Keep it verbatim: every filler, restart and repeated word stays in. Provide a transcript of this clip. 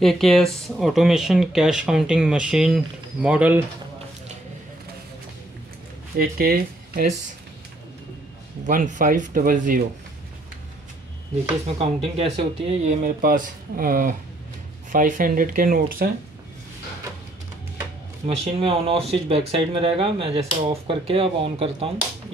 A K S automation cash counting machine model A K S one five double zero. देखिए इसमें counting कैसे होती है। ये मेरे पास फाइव हंड्रेड के नोट्स हैं। मशीन में on off switch back side में रहेगा। मैं जैसे ऑफ करके अब ऑन करता हूँ।